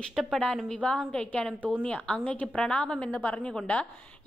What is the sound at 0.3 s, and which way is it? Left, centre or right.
A woman's voice, centre.